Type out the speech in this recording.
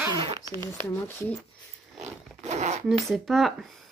C'est juste moi qui ne sais pas.